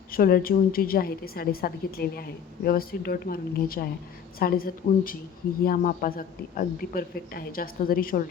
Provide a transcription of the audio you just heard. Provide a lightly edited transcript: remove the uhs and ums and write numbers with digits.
शोल्डरची उंची जी आहे ती 7.5 घेतलेली आहे. व्यवस्थित डॉट मारून घ्यायची आहे. 7.5 उंची ही या मापास अगदी अगदी परफेक्ट आहे. जास्त जरी शोल्डर.